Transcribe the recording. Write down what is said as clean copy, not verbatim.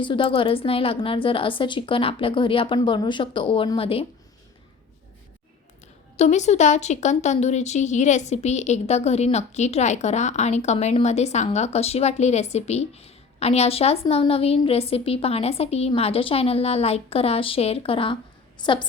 सुद्धा गरज नाही लागणार जर असं चिकन आपल्या घरी आपण बनवू शकतो ओव्हनमध्ये. तुम्हीसुद्धा चिकन तंदुरीची ही रेसिपी एकदा घरी नक्की ट्राय करा आणि कमेंटमध्ये सांगा कशी वाटली रेसिपी. आणि अशाच नवनवीन रेसिपी पाहण्यासाठी माझ्या चॅनलला लाईक करा, शेअर करा, सबस्क्राईब.